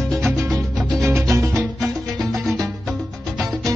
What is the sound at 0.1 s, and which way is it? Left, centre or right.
Music, centre.